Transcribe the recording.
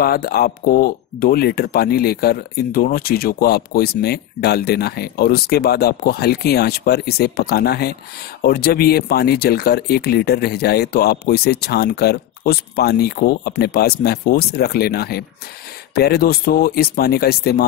बाद आपको 2 लीटर पानी लेकर इन दोनों चीज़ों को आपको इसमें डाल देना है और उसके बाद आपको हल्की आंच पर इसे पकाना है। और जब ये पानी जलकर 1 लीटर रह जाए तो आपको इसे छान कर उस पानी को अपने पास महफूज रख लेना है। प्यारे दोस्तों, इस पानी का इस्तेमाल।